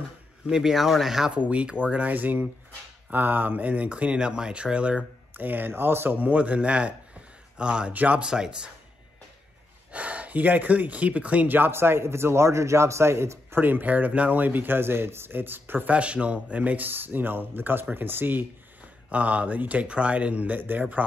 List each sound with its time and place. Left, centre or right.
0.5 s speech: centre
1.3 s speech: right
5.4 s speech: right; by 7.9 s centre
7.9 s speech: right
8.2 s speech: centre
9.9 s speech: right
13.6 s speech: right
15.9 s speech: centre